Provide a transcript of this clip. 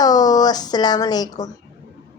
Hello, അസ്സലാമു അലൈക്കും.